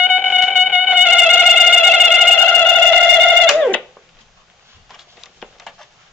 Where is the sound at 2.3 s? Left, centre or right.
Centre.